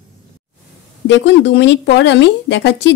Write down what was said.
দেখুন 2 মিনিট পর আমি দেখাচ্ছি।